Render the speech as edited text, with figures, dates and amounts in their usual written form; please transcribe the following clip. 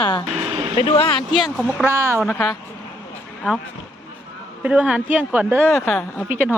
ไปดูอาหารเที่ยงของพวกเรานะคะ เอา ไปดูอาหารเที่ยงก่อนเด้อค่ะเอาพี่จันหอม